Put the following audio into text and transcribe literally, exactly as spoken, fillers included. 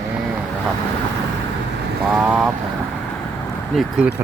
นี่นะครับ ป๊าบ นี่คือถ